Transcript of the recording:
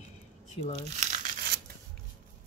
Kilos.